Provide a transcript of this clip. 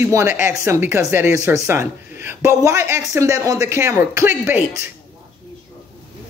Want to ask him because that is her son. But why ask him that on the camera? Clickbait.